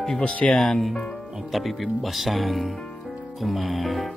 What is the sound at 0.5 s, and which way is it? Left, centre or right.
Speech, centre.